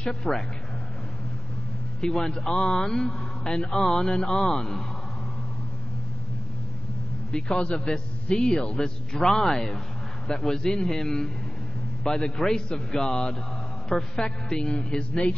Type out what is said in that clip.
Shipwreck. He went on and on and on because of this zeal, this drive that was in him by the grace of God, perfecting his nature.